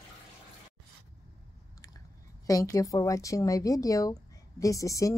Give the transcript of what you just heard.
Thank you for watching my video. This is